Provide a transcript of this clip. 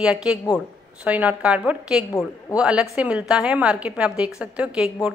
या cake board, sorry not cardboard, cake board वो अलग से मिलता है मार्केट में, आप देख सकते हो केक बोर्ड।